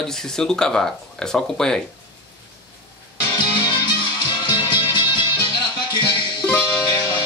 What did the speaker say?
De Cicinho do Cavaco. É só acompanhar aí. Ela tá querendo, ela.